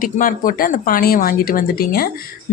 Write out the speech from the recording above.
Tick mark போட்டு அந்த பானையை வாங்கிட்டு வந்துட்டீங்க.